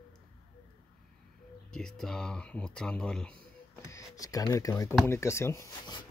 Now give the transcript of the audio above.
Aquí está mostrando el escáner que no hay comunicación.